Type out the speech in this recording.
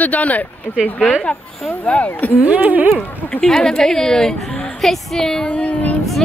The donut. It tastes good. Mm-hmm. It tastes really. Pistons.